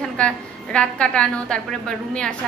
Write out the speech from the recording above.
রাত কাটানো, তারপরে রুমে আসা।